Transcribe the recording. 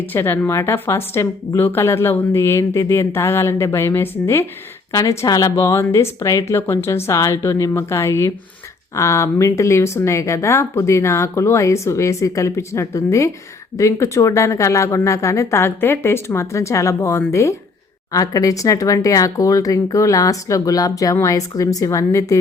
ఇచ్చారనమాట. First time blue కలర్లో ఉంది, ఏంటిది అని తాగాలంటే భయం వేసింది, కానీ చాలా బాగుంది. స్ప్రైట్లో కొంచెం సాల్ట్, నిమ్మకాయ, మింట్ లీవ్స్ ఉన్నాయి కదా, పుదీనా ఆకులు, ఐస్ వేసి కలిపించినట్టుంది. డ్రింక్ చూడడానికి అలాగున్నా కానీ తాగితే టేస్ట్ మాత్రం చాలా బాగుంది. అక్కడ ఇచ్చినటువంటి ఆ కూల్ డ్రింక్, లాస్ట్లో గులాబ్ జాము, ఐస్ క్రీమ్స్ ఇవన్నీ.